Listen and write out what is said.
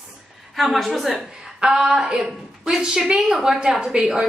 How much was it? With shipping, it worked out to be